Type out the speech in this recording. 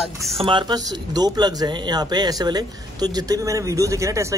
हमारे पास दो प्लग्स हैं यहाँ पे ऐसे वाले, तो जितने भी मैंने वीडियो देखे ना टेस्ला।